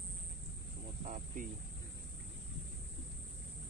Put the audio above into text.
Semut api.